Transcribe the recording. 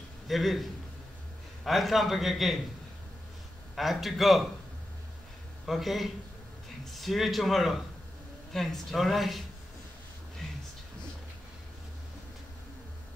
David, I'll come back again. I have to go. Okay? Thanks. See you tomorrow. Thanks. All right. Thanks.